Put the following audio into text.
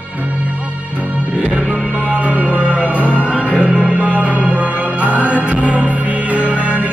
In the modern world, in the modern world, I don't feel.